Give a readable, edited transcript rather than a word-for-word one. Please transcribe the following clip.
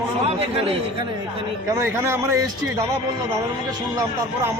কেন এখানে আমরা এসেছি, দাদা বললো, দাদার মুখে শুনলাম, তারপর।